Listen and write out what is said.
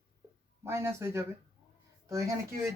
Minus হয়ে যাবে। তো এখানে কি হয়ে